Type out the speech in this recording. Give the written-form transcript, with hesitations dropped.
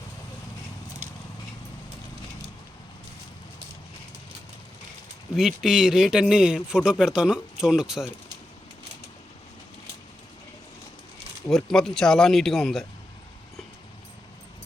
వీటి రేట్ అన్నీ ఫోటో పెడతాను, చూడండి ఒకసారి. వర్క్ మాత్రం చాలా నీట్గా ఉంది.